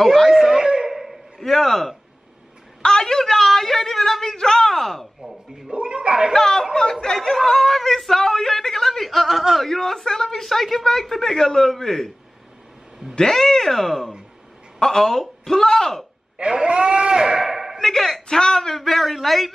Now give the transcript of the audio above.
Oh, ISO. Yeah. Ah, you nah, you ain't even let me draw. Come on, B. Lou, you gotta Nah, fuck that. You hard me, so you ain't nigga let me, you know what I'm saying? Let me shake it back the nigga a little bit. Damn. Uh-oh. Pull up. And what? Nigga, time is very late.